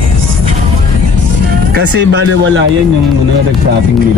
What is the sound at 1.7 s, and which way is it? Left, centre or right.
Speech, right.